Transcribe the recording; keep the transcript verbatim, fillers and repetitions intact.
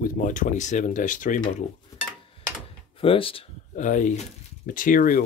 With my twenty-seven dash three model. First, a material.